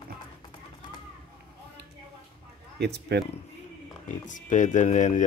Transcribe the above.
It's better. It's better than.